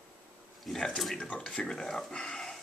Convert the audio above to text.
You'd have to read the book to figure that out.